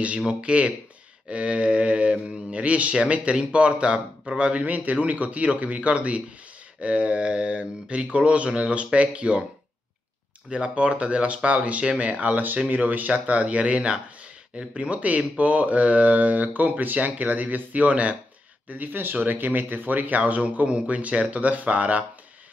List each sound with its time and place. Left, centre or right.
0.2 s speech: right
4.6 s speech: right
10.7 s speech: right
15.0 s speech: right
18.7 s speech: right